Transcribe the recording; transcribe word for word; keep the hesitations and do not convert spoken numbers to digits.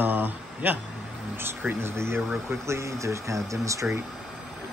Uh, yeah, I'm just creating this video real quickly to kind of demonstrate.